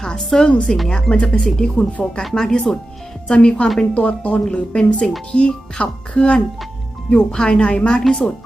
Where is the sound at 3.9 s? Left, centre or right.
Left.